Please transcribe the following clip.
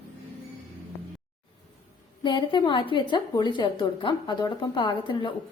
നേരത്തെ മാറ്റി വെച്ച പുളി ചേർത്ത് കൊടുക്കാം. അതോടൊപ്പം പാകത്തിനുള്ള ഉപ്പ്.